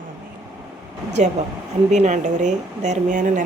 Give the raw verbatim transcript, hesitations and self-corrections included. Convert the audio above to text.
ஜெபம். அன்பின் ஆண்டவரே, இந்த அருமையான.